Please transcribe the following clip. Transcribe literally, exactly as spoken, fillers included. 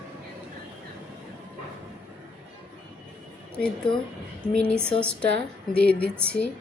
এই তো মিনি সসটা দিয়ে দিচ্ছি।